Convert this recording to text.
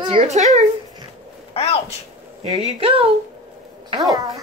It's your turn. Ouch. Here you go. Ouch.